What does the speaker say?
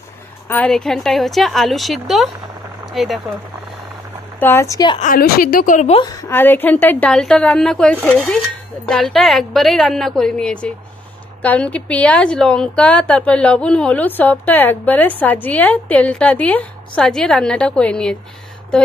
আর এখানটায় হচ্ছে আলু সিদ্ধ, এই দেখো। তো আজকে আলু সিদ্ধ করব। আর এখানটায় ডালটা রান্না করে ফেলেছি, ডালটা একবারেই রান্না করে নিয়েছি, কারণ কি পেঁয়াজ লঙ্কা তারপর লবণ হলুদ সবটা একবারে সাজিয়ে তেলটা দিয়ে সাজিয়ে রান্নাটা করে নিয়েছি। তো।